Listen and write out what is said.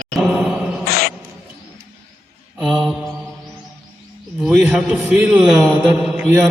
We have to feel that we are.